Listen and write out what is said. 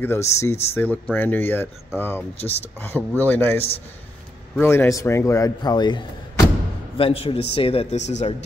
Look at those seats, they look brand new yet. Just a really nice, really nice Wrangler. I'd probably venture to say that this is our